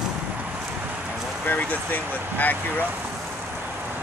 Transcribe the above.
And one very good thing with Acura.